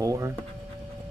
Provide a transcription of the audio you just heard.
4.